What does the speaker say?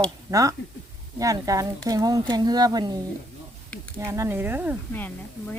เนาะ ย่านการแข่งหงแข่งเฮือเพิ่นนี่ ย่านนั่นนี่เด้อ แม่นแล้วบ่